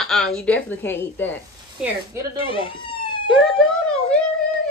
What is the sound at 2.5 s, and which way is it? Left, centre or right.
Speech, centre.